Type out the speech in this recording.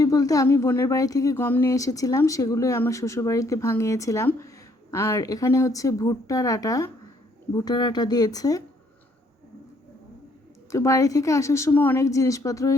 বলতে আমি বোনের বাড়ি থেকে গম নিয়ে এসেছিলাম, সেগুলোই আমার শ্বশুরবাড়িতে ভাঙিয়েছিলাম। আর এখানে হচ্ছে ভুট্টার আটা দিয়েছে। তো বাড়ি থেকে আসার সময় অনেক জিনিসপত্র।